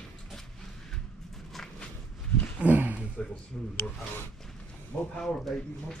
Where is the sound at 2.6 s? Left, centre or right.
Right.